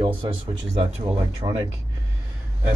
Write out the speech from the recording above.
Also switches that to electronic. And